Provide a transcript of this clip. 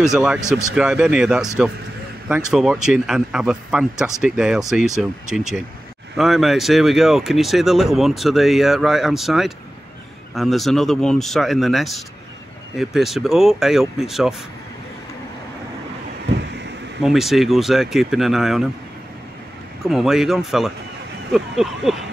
Give us a like, subscribe, any of that stuff. Thanks for watching and have a fantastic day. I'll see you soon. Chin chin. Right, mates, here we go. Can you see the little one to the right hand side? And there's another one sat in the nest. It appears to be... Oh, hey up, it's off. Mummy seagull's there keeping an eye on him. Come on, where you gone, fella?